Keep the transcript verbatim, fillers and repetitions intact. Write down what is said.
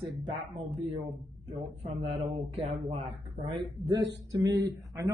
Batmobile built from that old Cadillac, right? This, to me, I know.